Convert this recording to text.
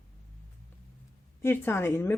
Bir tane ilmek.